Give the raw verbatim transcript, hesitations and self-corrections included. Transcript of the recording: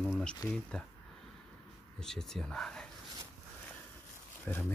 Una spinta eccezionale, veramente.